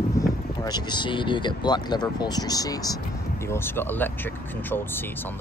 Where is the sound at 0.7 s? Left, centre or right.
Centre.